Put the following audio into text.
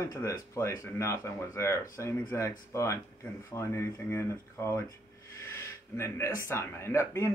Went to this place and nothing was there. Same exact spot. I couldn't find anything in the college. And then this time I ended up being